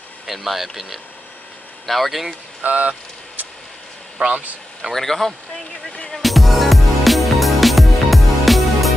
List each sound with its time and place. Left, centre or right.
0.3 s speech: centre
2.6 s vehicle: right
4.2 s speech: right
4.9 s speech: centre
6.1 s music: centre